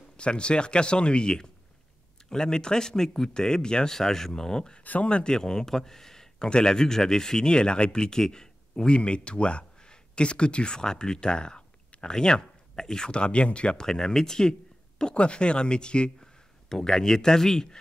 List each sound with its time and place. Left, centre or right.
0.2 s speech: left
13.8 s speech: centre